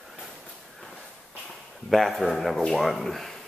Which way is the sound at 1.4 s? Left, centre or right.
Centre.